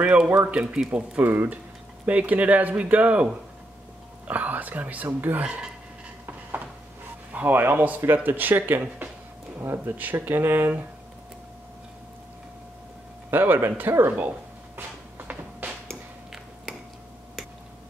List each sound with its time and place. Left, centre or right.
0.0 s speech: right
1.1 s speech: right
4.3 s speech: right
7.3 s speech: right
8.0 s speech: right
9.6 s speech: right
13.3 s speech: right
14.8 s music: right